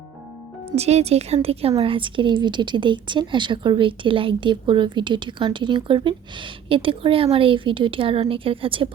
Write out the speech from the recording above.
যে যেখান থেকে আমার আজকের এই ভিডিওটি দেখছেন, আশা করবো একটি লাইক দিয়ে পুরো ভিডিওটি কন্টিনিউ করবেন। এতে করে আমার এই ভিডিওটি আর অনেকের কাছে।